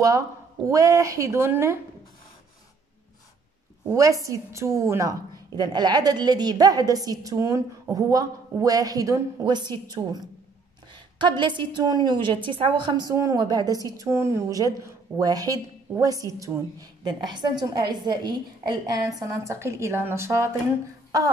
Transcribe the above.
هو 61. إذن العدد الذي بعد 60 هو 61. قبل 60 يوجد 59 وبعد 60 يوجد 61. إذن أحسنتم أعزائي. الآن سننتقل إلى نشاط.